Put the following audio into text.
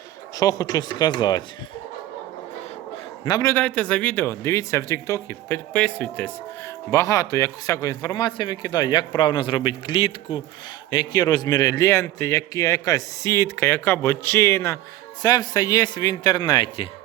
Що хочу сказати. Наблюдайте за відео, дивіться в Тіктокі, підписуйтесь. Багато як всякої інформації викидаю, як правильно зробити клітку, які розміри ленти, яка сітка, яка бочина. Це все є в інтернеті.